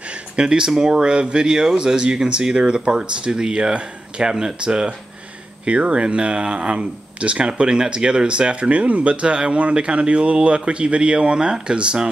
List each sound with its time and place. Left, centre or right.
0.1 s speech: right
5.7 s speech: right